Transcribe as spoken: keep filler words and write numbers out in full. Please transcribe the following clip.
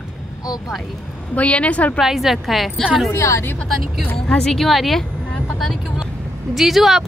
ओ भाई, भैया ने सरप्राइज रखा है। हंसी आ रही है, पता नहीं क्यों। हंसी क्यों आ रही है? पता नहीं क्यों। जीजू आप।